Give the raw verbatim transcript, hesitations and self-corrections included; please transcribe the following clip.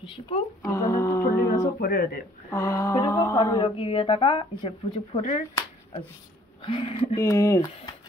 주시고 이거는 또 아. 돌리면서 버려야 돼요. 아. 그리고 바로 여기 위에다가 이제 부직포를 아이고. 예.